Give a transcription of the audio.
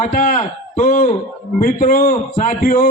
હતા. તો મિત્રો, સાથીઓ.